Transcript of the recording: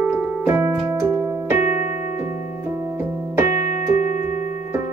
(no speech)